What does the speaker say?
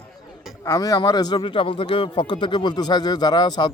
আমি আমার SW travel থেকে পক্ষ থেকে বলতে চাই যে যারা সাউথ।